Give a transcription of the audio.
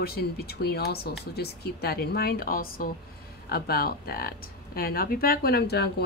In between also, so just keep that in mind also about that. And I'll be back when I'm done going.